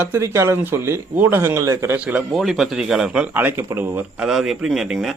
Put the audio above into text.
பத்திரிகையாளர்னு சொல்லி ஊடகங்களில் இருக்கிற சில போலி பத்திரிகையாளர்கள் அழைக்கப்படுபவர். அதாவது எப்படின்னு கேட்டிங்கன்னா,